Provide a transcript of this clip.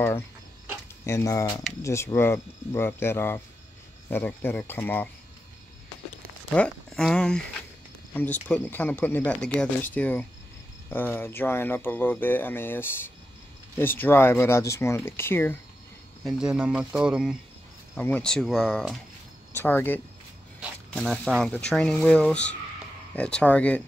And just rub that off. That'll come off. But I'm just putting it back together. Still drying up a little bit. I mean, it's dry, but I just wanted to cure. And then I'm gonna throw them. I went to Target and I found the training wheels at Target.